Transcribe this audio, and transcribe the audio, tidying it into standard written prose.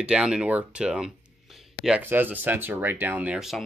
Down in order to, yeah, because it has a sensor right down there somewhere.